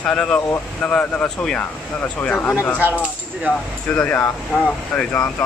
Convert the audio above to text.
拆那个臭氧，那个臭氧。这不能拆了吗？就这条。就这条。啊。这里装。